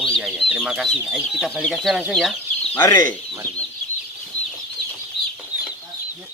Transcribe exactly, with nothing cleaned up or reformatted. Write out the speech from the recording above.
Oh iya ya, terima kasih. Ayo kita balik aja langsung ya. Mari. Mari, mari.